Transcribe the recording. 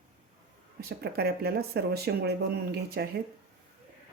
अशा प्रकारे आपल्याला सर्व शेंगोळे बनवून घ्यायचे आहेत.